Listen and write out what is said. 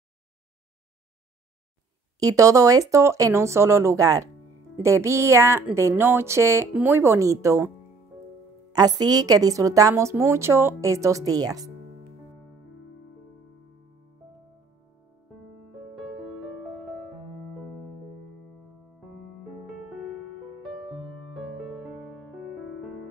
Y todo esto en un solo lugar, de día, de noche, muy bonito. Así que disfrutamos mucho estos días.